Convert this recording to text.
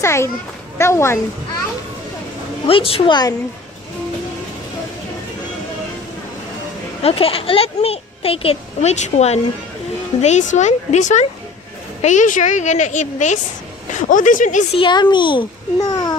Side. That one. Which one? Okay, let me take it. Which one? This one? This one? Are you sure you're gonna eat this? Oh, this one is yummy. No.